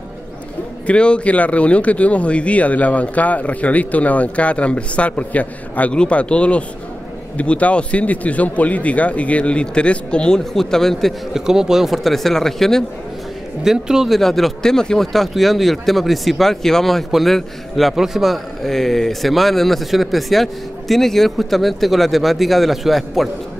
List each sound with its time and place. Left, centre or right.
0.8 s speech: centre
11.3 s speech: centre
13.7 s speech: centre